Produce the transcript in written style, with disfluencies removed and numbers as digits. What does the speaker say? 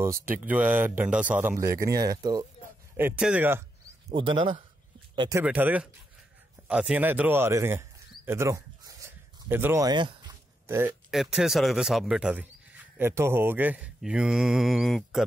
Stick जो है, डंडा साथ हम लेके नहीं आए। तो ਇੱਥੇ ਜਗ੍ਹਾ ਉਦੋਂ ਨਾ ਇੱਥੇ ਬੈਠਾ ਸੀਗਾ। ਅਸੀਂ ਨਾ ਇਧਰੋਂ ਆ ਰਹੇ ਸੀਗੇ, ਇਧਰੋਂ ਆਏ ਆ ਤੇ ਇੱਥੇ ਸੜਕ ਤੇ ਸੱਪ ਬੈਠਾ ਸੀ। ਇੱਥੋਂ ਹੋ ਕੇ ਯੂੰ।